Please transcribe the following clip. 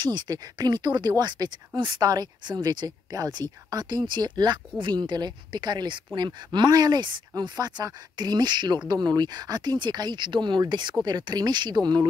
Cinste, primitor de oaspeți, în stare să învețe pe alții. Atenție la cuvintele pe care le spunem, mai ales în fața trimeșilor Domnului. Atenție că aici Domnul descoperă trimeșii Domnului.